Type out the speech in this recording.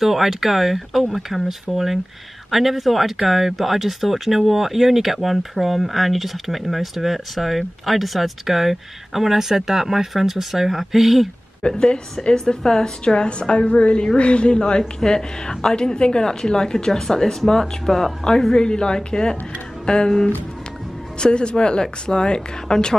Thought I'd go. Oh, my camera's falling. I never thought I'd go, but I just thought, you know what, you only get one prom and you just have to make the most of it. So I decided to go, and when I said that, my friends were so happy. But this is the first dress. I really, really like it. I didn't think I'd actually like a dress like this much, but I really like it. So this is what it looks like. I'm trying